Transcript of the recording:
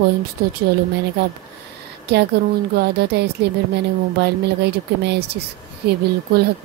Poems. तो चलो मैंने कहा क्या करूँ, इनको आदत है, इसलिए फिर मैंने मोबाइल में लगाई, जबकि मैं इस चीज़ के बिल्कुल हक।